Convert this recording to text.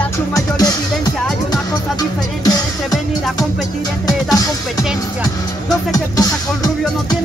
Tu mayor evidencia, hay una cosa diferente entre venir a competir, entre dar competencia. No sé qué pasa con Rubio, no tiene.